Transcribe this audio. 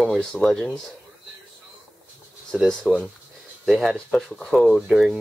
Transformers Legends. So this one. They had a special code during